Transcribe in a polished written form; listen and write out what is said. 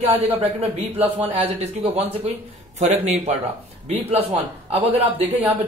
क्या आ जाएगा ब्रैकेट में b plus 1 as it is, क्योंकि 1 से कोई फर्क नहीं पड़ रहा, b plus 1। अब अगर आप देखें यहाँ पे।